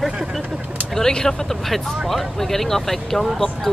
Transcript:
I gotta get off at the right spot. We're getting off at Gyeongbokgung